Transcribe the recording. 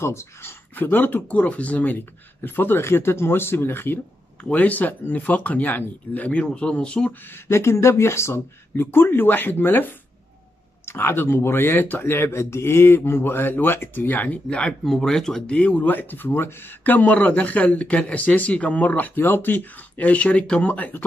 خالص. في إدارة الكورة في الزمالك الفترة الأخيرة، ثلاث مواسم الأخيرة، وليس نفاقا يعني للامير مرتضى منصور، لكن ده بيحصل لكل واحد ملف، عدد مباريات لعب قد إيه، الوقت يعني لعب مبارياته قد إيه، والوقت في المباراة كم مرة دخل كان أساسي، كم مرة احتياطي، شارك كم.